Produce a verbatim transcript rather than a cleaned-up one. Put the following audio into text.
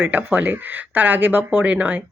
ফলটা ফলে, তার আগে বা পরে নয়।